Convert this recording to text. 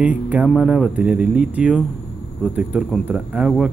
Cámara, batería de litio, protector contra agua.